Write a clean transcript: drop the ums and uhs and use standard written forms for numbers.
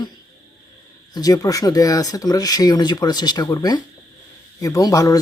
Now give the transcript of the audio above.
যে প্রশ্ন দেওয়া আছে তোমরা সেই অনুযায়ী পড়ার চেষ্টা করবে এবং ভালো।